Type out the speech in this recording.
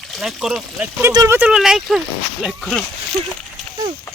Like করো, like করো। তুলবো তুলবো, লাইক করো। লাইক করো।